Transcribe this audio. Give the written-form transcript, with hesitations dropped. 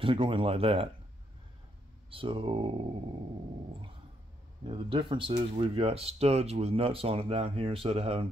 Going to go in like that. So yeah, the difference is we've got studs with nuts on it down here instead of having